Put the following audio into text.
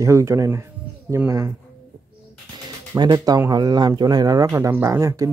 Hư chỗ này nè, nhưng mà máy Dekton họ làm chỗ này là rất là đảm bảo nha. Cái